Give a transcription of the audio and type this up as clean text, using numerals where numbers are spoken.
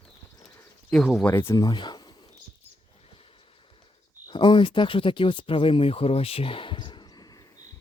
І говорять зі мною. Ось так що такі от справи, мої хороші.